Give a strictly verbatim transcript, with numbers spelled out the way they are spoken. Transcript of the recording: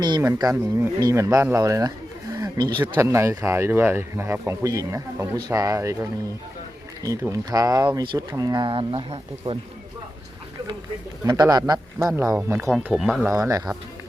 มีเหมือนกันมีมีเหมือนบ้านเราเลยนะ มีชุดชั้นในขายด้วยนะครับ ของผู้หญิงนะ ของผู้ชายก็มี มีถุงเท้า มีชุดทำงานนะฮะทุกคน เหมือนตลาดนัดบ้านเรา เหมือนคลองถมบ้านเรานั่นแหละครับ